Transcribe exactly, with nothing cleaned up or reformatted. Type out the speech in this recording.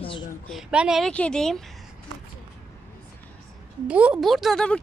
Ben Hereke'deyim. Bu burada da bu.